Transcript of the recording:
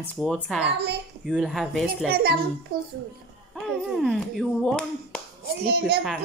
Water, you will harvest like me. You won't sleep with hunger.